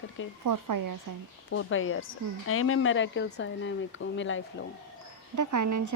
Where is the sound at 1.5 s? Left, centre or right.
Left.